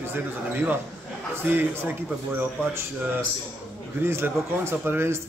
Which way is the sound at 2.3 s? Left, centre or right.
Right.